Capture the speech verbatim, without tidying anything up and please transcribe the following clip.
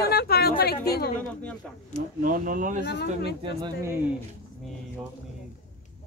Un amparo colectivo. No, no, no, no les estoy mintiendo, es mi, mi, mi.